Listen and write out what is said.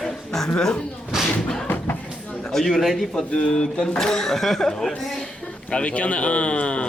Are you ready for the control? Avec un.